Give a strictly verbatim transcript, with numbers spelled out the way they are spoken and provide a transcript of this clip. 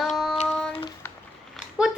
꽃.